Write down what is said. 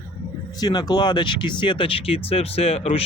Всі накладочки, сіточки, це все ручне.